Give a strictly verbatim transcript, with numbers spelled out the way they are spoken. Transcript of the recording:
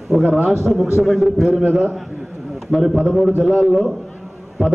ఒక రాష్ట్ర ముఖ్యమంత్రి పేరు మీద మరి పదమూడు జిల్లాల్లో.